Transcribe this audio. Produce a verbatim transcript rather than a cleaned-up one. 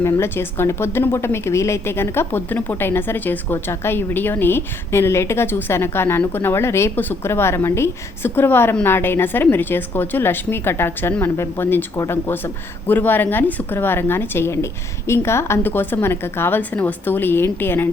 సమయంలో చేసుకోండి. పొద్దున పూట మీకు వీలైతే కనుక పొద్దున పూట అయినా సరే చేసుకోవచ్చు. అక్క ఈ వీడియోని నేను లేటుగా చూశానక్క అని అనుకున్న వాళ్ళు రేపు శుక్రవారం అండి, శుక్రవారం నాడైనా సరే మీరు చేసుకోవచ్చు. లక్ష్మీ కటాక్షాన్ని మనం పెంపొందించుకోవడం కోసం గురువారం కానీ శుక్రవారం కానీ చేయండి. ఇంకా అందుకోసం మనకు కావాల్సిన వస్తువులు ఏంటి అని అంటే.